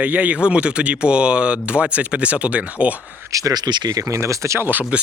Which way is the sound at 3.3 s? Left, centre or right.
Right.